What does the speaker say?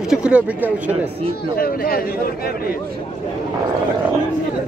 تاكلها بكاع وشري.